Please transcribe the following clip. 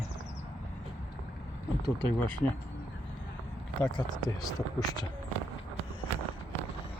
I tutaj właśnie taka tutaj jest ta puszcza.